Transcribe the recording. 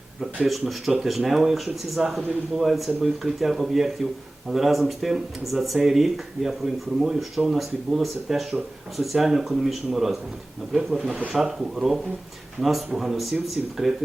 Практично щотижнево, якщо ці заходи відбуваються або відкриття об'єктів. Але разом з тим, за цей рік я проінформую, що у нас відбулося те, що в соціально-економічному розвитку. Наприклад, на початку року у нас у Ганусівці відкритий.